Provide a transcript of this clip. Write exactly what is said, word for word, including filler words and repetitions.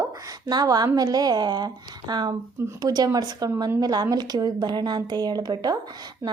ನಾವು ಆಮೇಲೆ ಪೂಜೆ ಮಾಡಿಸ್ಕೊಂಡು ಬಂದಮೇಲೆ ಆಮೇಲೆ ಕ್ಯೂವಿಗೆ ಬರೋಣ ಅಂತ ಹೇಳ್ಬಿಟ್ಟು.